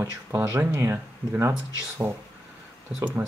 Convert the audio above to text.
В положении 12 часов. То есть вот мы